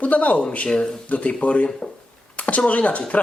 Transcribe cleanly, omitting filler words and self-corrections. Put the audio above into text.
Udawało mi się do tej pory, znaczy może inaczej,